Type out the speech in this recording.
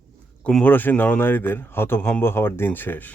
কুম্ভ রাশির নরনারীদের হতভম্ব হওয়ার দিন শেষ।